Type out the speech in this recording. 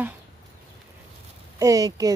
Que